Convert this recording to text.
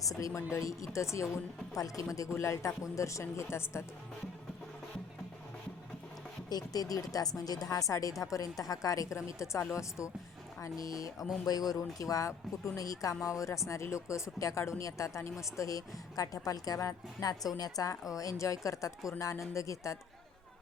सगळी मंडळी इथंच येऊन पालखीमध्ये गुलाल टाकून दर्शन घेत असतात. 1 ते 1.5 तास म्हणजे 10, 10:30पर्यंत हा कार्यक्रम इथं चालू असतो आणि मुंबईवरून किंवा कुठूनही कामावर असणारी लोकं सुट्ट्या काढून येतात आणि मस्त हे काठ्या पालख्या नाचवण्याचा एन्जॉय करतात, पूर्ण आनंद घेतात.